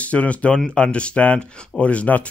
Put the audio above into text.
Students don't understand or is not.